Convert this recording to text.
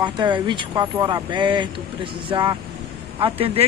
Quartel é 24 horas aberto, precisar atender.